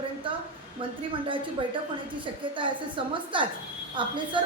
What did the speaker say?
पर्यंत मंत्रिमंडळाची बैठक होण्याची शक्यता आहे असे समजताच आपले सर्व.